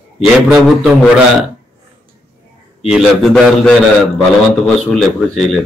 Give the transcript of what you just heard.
ఏ ప్రభుత్వం కూడా ఈ లబ్ధిదారుల దగ్గర బలవంత వసూలు ఎప్పుడూ చేయలేదు.